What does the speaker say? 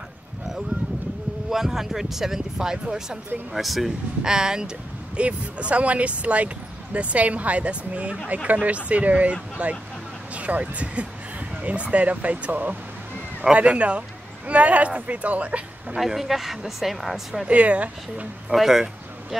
175 or something. I see. And if someone is like the same height as me, I consider it like short instead of a tall. I don't know. Man has to be taller. I think I have the same answer. Yeah. She. Okay. Like, yeah.